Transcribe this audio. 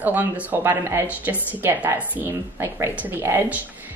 Along this whole bottom edge just to get that seam like right to the edge.